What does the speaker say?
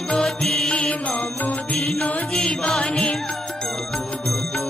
গতি মম দীন জীবনে। প্রভু।